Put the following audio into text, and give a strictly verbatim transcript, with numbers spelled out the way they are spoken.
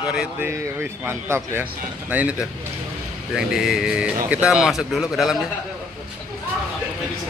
Security, wih mantap ya. Nah ini tuh yang di kita masuk dulu ke dalam ya.